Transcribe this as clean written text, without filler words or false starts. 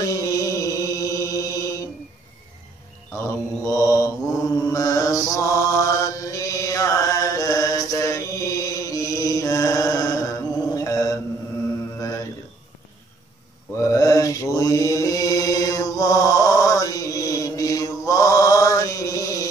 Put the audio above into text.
اللهم صل على سيدنا محمد وأشغل الظالمين بالظالمين.